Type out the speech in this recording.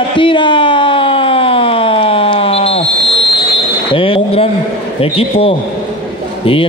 Tira. Un gran equipo. Y